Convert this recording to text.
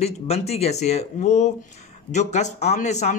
बनती कैसे है? वो जो कस्प आमने सामने।